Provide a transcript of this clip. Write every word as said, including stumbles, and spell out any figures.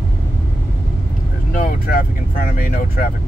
There's no traffic in front of me, no traffic.